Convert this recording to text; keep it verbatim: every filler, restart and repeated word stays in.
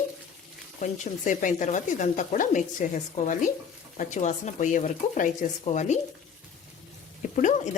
కొంచెం సేపు అయిన తర్వాత ఇదంతా కూడా మిక్స్ చేసేసుకోవాలి. పచ్చి వాసన పోయే వరకు ఫ్రై చేసుకోవాలి. ఇప్పుడు.